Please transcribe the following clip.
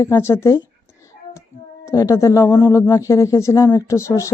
কাঁচাতেই। তো এটাতে লবণ হলুদ মাখিয়ে রেখেছিলাম, একটু সর্ষে।